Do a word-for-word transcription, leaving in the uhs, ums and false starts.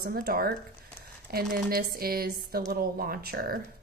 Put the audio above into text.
In the dark. And then this is the little launcher.